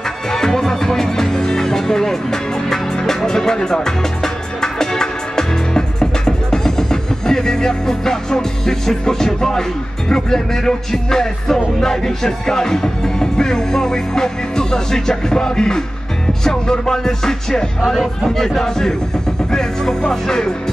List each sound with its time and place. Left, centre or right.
0.3 s music: centre